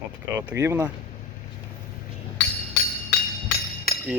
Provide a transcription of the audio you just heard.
От така от рівна. І